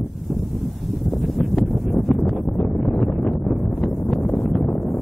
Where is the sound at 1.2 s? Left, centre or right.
Centre.